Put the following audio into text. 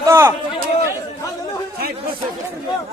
কত?